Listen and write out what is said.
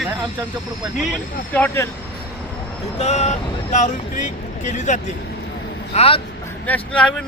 आमच्या आमच्या प्रोफाईल. ही okay hotel इथं दारू विक्री केली जाते. आज नॅशनल हायवे.